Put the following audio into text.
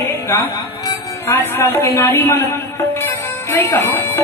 का? आजकल के नारी मन नहीं कहो।